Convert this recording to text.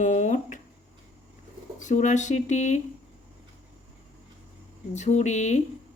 মোট 84টি ঝুড়ি।